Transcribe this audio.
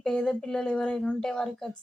పేద పిల్లలు ఎవరైనా ఉంటే వారికి.